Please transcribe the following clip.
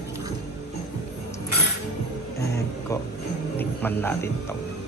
Eko, tikman natin to.